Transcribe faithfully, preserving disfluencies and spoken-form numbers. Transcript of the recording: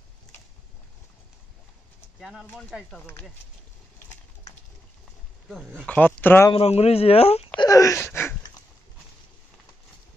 Channel monetise त हो के। खतरा रंगुनी जी।